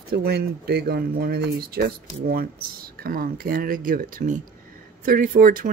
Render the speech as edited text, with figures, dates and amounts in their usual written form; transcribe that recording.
To win big on one of these just once. Come on, Canada, give it to me. 34,